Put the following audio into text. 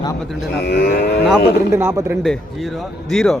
42 42 42 0 0.